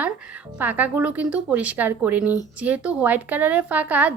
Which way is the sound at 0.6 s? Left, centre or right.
Right.